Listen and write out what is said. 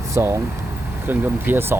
2 เครื่องยนต์เกียร์